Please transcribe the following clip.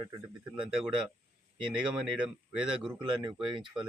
మిత్రులంతా కూడా ఈ నిగమ నీడం వేద గురుకులాన్ని ఉపయోగించుకోవాలి.